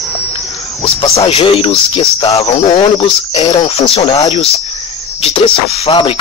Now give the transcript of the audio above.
Os passageiros que estavam no ônibus eram funcionários de três fábricas.